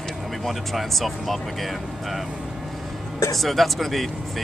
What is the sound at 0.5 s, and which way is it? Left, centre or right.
Speech, centre.